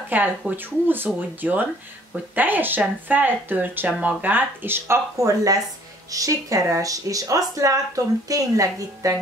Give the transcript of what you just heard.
Kell, hogy húzódjon, hogy teljesen feltöltse magát, és akkor lesz sikeres. És azt látom tényleg itten.